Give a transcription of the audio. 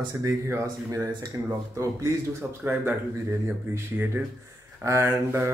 से देखेगा असली मेरा ये सेकंड व्लॉग, तो please do subscribe, that will be really appreciated. And.